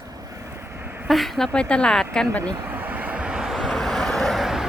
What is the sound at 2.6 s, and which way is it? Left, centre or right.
Vehicle, right.